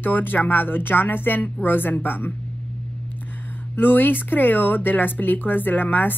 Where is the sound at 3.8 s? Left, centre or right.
Left.